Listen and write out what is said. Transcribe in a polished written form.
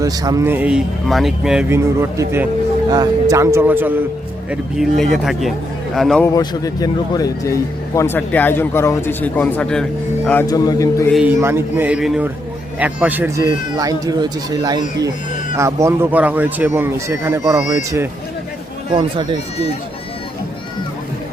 সামনে এই মানিক মিয়া এভিনিউ রোডটিতে যান চলাচল এর ভিড় লেগে থাকে। নববর্ষকে কেন্দ্র করে যেই কনসার্টটি আয়োজন করা হয়েছে সেই কনসার্টের জন্য কিন্তু এই মানিক মিয়া এভিনিউর এক পাশের যে লাইনটি রয়েছে সেই লাইনটি বন্ধ করা হয়েছে এবং সেখানে করা হয়েছে কনসার্টের স্টেজ।